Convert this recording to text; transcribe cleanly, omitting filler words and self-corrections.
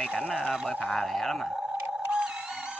Cảnh bơi phà lẹ lắm à.